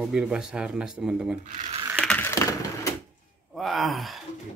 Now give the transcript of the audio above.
Mobil Basarnas teman-teman. Wah.